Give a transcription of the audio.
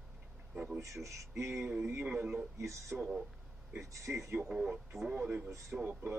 Короче ж, і іменно із цих його творів, з цього.